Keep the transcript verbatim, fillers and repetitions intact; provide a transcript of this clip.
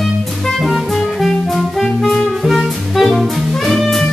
(no speech)